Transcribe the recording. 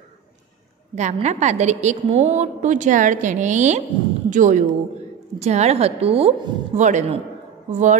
ગામના પાદરે એક મોટું ઝાડ તેણે જોયું. ઝાડ હતું વડનું. વડ.